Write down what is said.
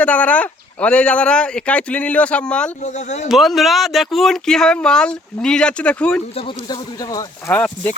দাদারা, আমাদের এই দাদারা একাই তুলে নিল সব মাল। বন্ধুরা দেখুন কিভাবে মাল নিয়ে যাচ্ছে, দেখুন। হ্যাঁ।